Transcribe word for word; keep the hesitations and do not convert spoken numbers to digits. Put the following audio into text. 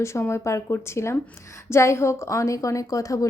সময় পার করছিলাম। যাই হোক, অনেক অনেক কথা বলে।